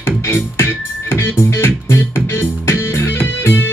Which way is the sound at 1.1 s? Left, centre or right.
Left.